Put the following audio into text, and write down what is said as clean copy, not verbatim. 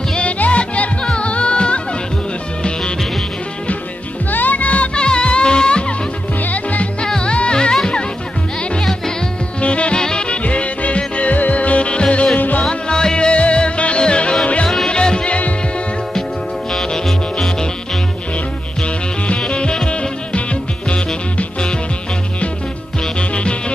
የነገርኩህ መናፈቅ የጸናው በእኔው ነው። የኔንስ ማናየው ያንጀቴ።